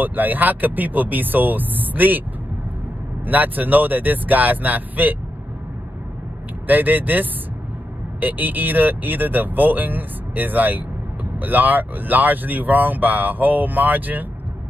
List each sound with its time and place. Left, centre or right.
0.0 s speech: right
3.3 s speech: right
6.7 s speech: right